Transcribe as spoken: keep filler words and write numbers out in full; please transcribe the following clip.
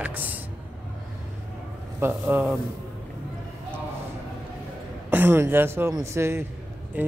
But um, that's all I'm gonna say.